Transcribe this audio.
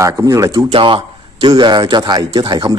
Cũng như là chú cho chứ cho thầy, chứ thầy không.